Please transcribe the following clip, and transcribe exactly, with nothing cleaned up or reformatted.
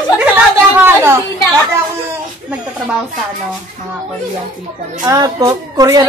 Dati ako ano, dati akong nagtatrabaho sa ano, mga Korean people. Ah, Ko- Korean.